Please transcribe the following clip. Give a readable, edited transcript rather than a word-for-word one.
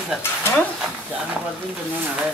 हँ? जानु पर्छ नि त नुन।